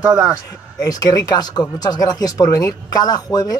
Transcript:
Todas. Eskerrik asko, muchas gracias por venir cada jueves.